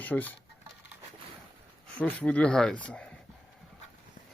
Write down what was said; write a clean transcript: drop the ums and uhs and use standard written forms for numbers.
Щось видвигається.